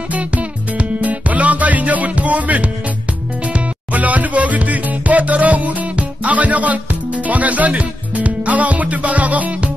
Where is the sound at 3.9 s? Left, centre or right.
Right.